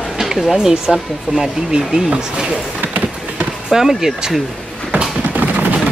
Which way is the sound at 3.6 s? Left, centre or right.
Centre.